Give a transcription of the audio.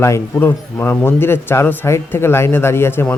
Line, পুরো মন্দিরের চারো সাইড থেকে লাইনে দাঁড়িয়ে আছে মানুষ।